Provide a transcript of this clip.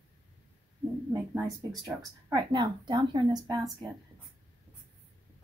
Make nice big strokes. All right, now down here in this basket,